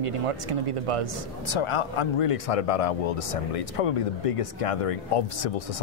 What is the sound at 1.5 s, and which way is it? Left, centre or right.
Speech, left.